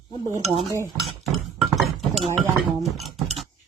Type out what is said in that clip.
มันเบิดหอมเด้ ตั้งหลายอย่างหอม